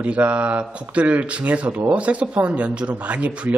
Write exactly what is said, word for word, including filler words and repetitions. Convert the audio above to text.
우리가 곡들 중에서도 색소폰 연주로 많이 불려.